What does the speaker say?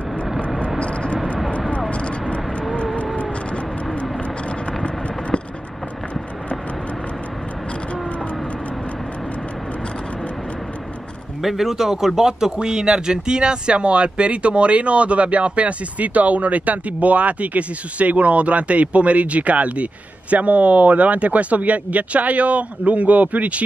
Un benvenuto col botto qui in Argentina, siamo al Perito Moreno dove abbiamo appena assistito a uno dei tanti boati che si susseguono durante i pomeriggi caldi. Siamo davanti a questo ghiacciaio lungo più di